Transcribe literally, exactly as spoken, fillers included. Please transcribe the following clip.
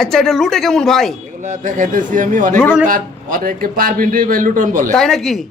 আচ্ছা, এটা লুটে কেমন ভাই? এগুলা দেখাইতেছি আমি, অনেকে লুটনের- পার- অনেকে পারবিন ভাই লুটন বলে। তাই নাকি?